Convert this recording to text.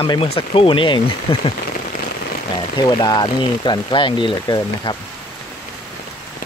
ำไปเมื่อสักครู่นี้เอง เทวดานี่กลั่นแกล้งดีเหลือเกินนะครับ